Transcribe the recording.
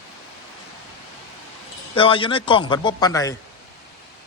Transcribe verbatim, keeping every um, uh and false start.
แต่ว่าอยู่ในกล้องผัดบ่ปานใด